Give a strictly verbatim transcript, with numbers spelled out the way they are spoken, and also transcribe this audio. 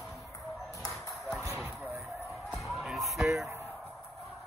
Like, subscribe, and share.